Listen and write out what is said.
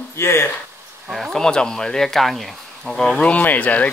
Yeah. 係啊，咁我就唔係呢一間嘅，我個 roommate 就係呢。